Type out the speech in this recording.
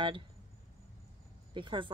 Because